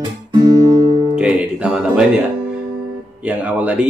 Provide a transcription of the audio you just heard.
Oke, ditambah-tambahin ya. Yang awal tadi.